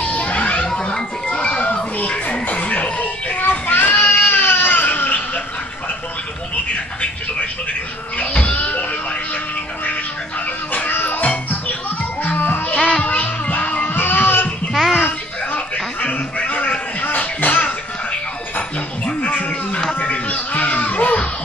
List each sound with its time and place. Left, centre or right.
0.0 s music: left
1.4 s children playing: left
2.0 s music: left
3.4 s baby cry: left
8.2 s music: left
11.1 s music: left
12.7 s music: left
13.0 s music: left
14.7 s music: centre
15.0 s a sound: left
16.3 s a sound: left
17.0 s music: left
20.0 s music: left